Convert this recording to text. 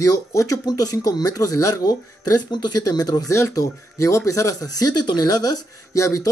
Midió 8.5 metros de largo, 3.7 metros de alto, llegó a pesar hasta 7 toneladas y habitó